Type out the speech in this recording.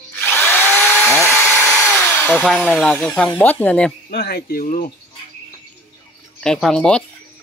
Đó. Cây khoan này là cây khoan bốt nha anh em. Nó hai chiều luôn. Cây khoan bốt.